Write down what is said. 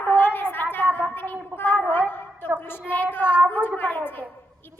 હોય ને સાચા ભક્તની પુકાર હોય તો કૃષ્ણએ તો આવવું જ પડે છે.